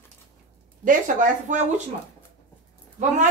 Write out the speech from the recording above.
Deixa agora, essa foi a última. Vamos lá.